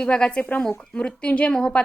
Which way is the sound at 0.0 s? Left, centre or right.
Centre.